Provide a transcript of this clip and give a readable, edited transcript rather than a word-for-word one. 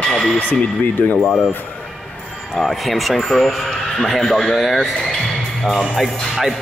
Probably you see me be doing a lot of hamstring curls for my Hamdog Millionaires. I